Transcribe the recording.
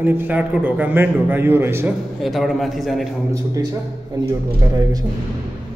अनि फ्ल्याटको ढोका, मेन ढोका यो रहेछ। यताबाट माथि जाने ठाउँहरू छुट्टै छ अनि यो ढोका रहेको छ।